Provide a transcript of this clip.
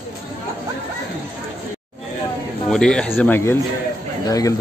ودي احزمة جلد، ده جلد.